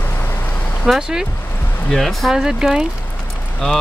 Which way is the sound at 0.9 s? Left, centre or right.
Centre.